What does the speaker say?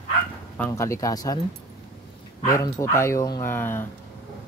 Pangkalikasan. Meron po tayong